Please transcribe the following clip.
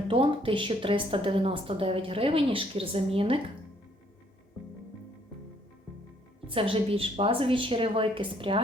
Том 1399 гривень і шкірзамінник. Це вже більш базові черевики з.